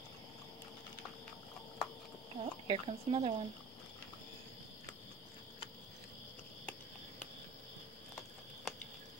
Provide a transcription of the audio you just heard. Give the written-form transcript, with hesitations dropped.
Oh, here comes another one.